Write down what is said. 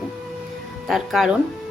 তার কারণ।